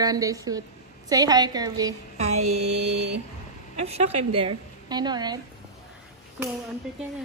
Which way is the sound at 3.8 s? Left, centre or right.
Centre.